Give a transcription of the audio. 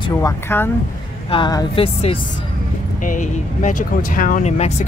Teotihuacan. This is a magical town in Mexico.